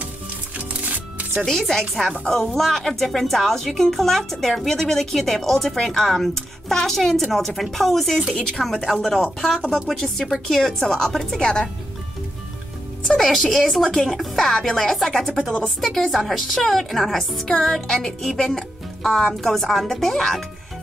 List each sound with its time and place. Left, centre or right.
0.6 s music: right
1.4 s speech: centre
11.3 s music: left
13.1 s music: centre
13.4 s speech: centre
16.2 s speech: centre
17.8 s music: centre
18.4 s speech: centre